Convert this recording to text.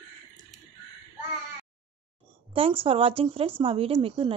Thanks for watching friends. మా video మీకు.